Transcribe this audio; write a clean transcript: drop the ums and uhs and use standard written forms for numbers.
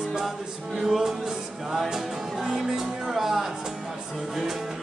By this view of the sky and the gleam in your eyes are so good.